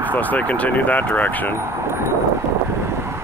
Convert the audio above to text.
Thus they continued that direction.